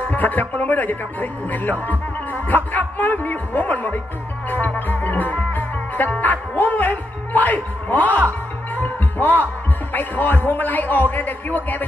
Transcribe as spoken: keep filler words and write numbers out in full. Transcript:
ถ้าจับมันไม่ได้จะกลับมาให้กูเห็นหรอก ถ้ากลับมาไม่มีหัวมันมาให้กู จะตัดหัวมึงเองไป พ่อ พ่อไปถอดพวงมาลัยออกเนี่ยเดี๋ยวคิดว่าแกเป็น